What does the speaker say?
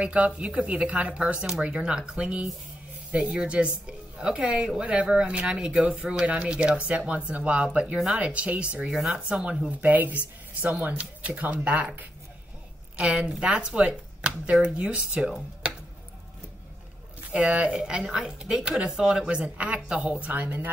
Breakup, you could be the kind of person where you're not clingy, that you're just, okay, whatever. I mean, I may go through it. I may get upset once in a while, but you're not a chaser. You're not someone who begs someone to come back. And that's what they're used to. And they could have thought it was an act the whole time, and